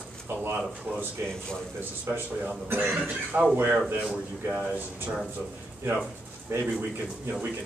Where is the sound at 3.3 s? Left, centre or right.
Centre.